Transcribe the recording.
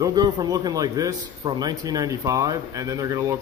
They'll go from looking like this from 1995, and then they're gonna look